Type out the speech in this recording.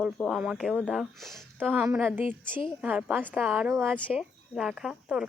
অল্প আমাকেও দাও। তো আমরা দিচ্ছি, আর পাস্তা আরও আছে রাখা। তো।